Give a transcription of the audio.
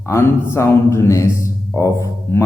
Unsoundness of.